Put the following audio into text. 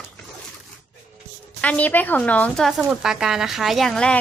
อันนี้เป็นของน้องจังหวัดสมุทรปราการนะคะ อย่างแรก